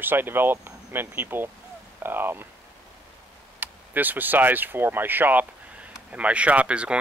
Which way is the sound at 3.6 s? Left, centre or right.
Right.